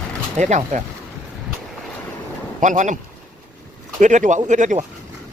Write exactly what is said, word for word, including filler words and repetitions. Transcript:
เฮ็ดเงาเออ ฮอนฮอนน้ำ อืดอืดอยู่วะอืดอืดอยู่วะ